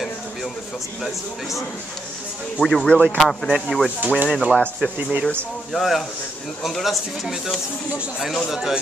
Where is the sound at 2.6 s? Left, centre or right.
Centre.